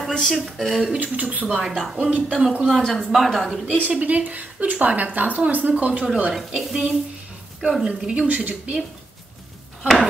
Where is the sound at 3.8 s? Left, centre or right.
Right.